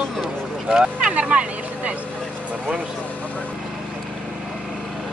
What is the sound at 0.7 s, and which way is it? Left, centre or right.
Speech, centre.